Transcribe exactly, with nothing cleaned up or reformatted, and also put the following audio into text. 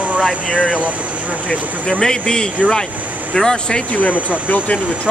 Override the aerial up at the turntable, because there may be, you're right, there are safety limits up built into the truck.